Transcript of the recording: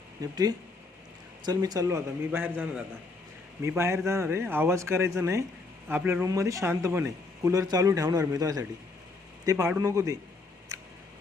Nifty, चल मी चाललो आता, मी बाहेर जाणार आता, मी बाहेर जाणार आहे. आवाज करायचा नाही आपल्या रूममध्ये, शांतपणे. कूलर चालू ठेवणार मी तुझ्यासाठी, ते फाडू नको ते.